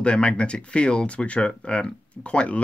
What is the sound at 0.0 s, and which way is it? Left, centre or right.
Speech, left.